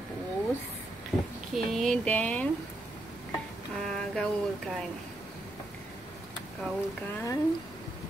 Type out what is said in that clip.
Rebus. Okay, then gaulkan. Gaulkan.